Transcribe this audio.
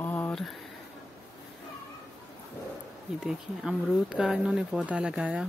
और ये देखिए अमरूद का इन्होंने पौधा लगाया।